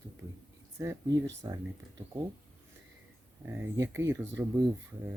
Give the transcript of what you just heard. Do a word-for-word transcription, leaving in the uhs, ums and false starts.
І це універсальний протокол, е, який розробив.